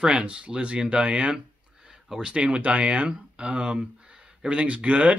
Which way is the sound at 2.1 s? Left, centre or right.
Centre.